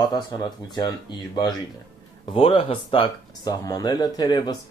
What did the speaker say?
Պատասխանատվության իր բաժինը, որը հստակ սահմանելը թերևս։